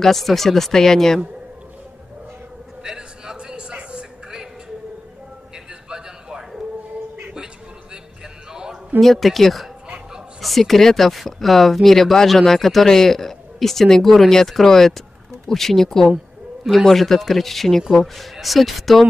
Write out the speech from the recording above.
Богатство, все достояния. Нет таких секретов в мире баджана, которые истинный гуру не откроет ученику, не может открыть ученику. Суть в том,